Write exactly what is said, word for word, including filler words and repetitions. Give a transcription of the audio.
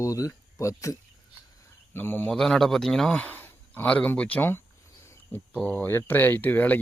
ஒம்பது பத்து. நம்ம மொதல் நடை பார்த்தீங்கன்னா ஆறு கம்பு வச்சோம். இப்போது எட்டரை ஆகிட்டு வேலைக்கு.